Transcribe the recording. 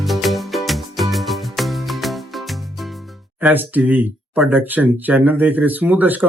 STV production channel دیکھ رہے سموہ درشکاں۔